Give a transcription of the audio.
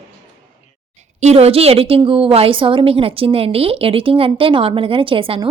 ఈరోజు editing voice over మీకు నచ్చిందండి. ఎడిటింగ్ అంటే నార్మల్గానే చేశాను.